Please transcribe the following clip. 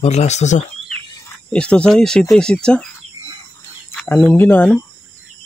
पर्ला जस्तो छ, यस्तो छ है, शीतै शीत छ। हानौँ कि नहानौँ?